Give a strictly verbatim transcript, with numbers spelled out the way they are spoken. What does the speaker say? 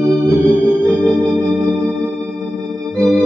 (no speech)